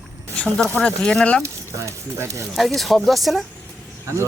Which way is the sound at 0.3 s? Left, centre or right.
Centre.